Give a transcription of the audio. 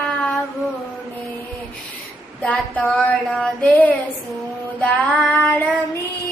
આવો ને. દાતણ દેસું દાળમી.